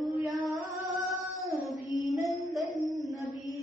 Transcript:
अभिनंदन.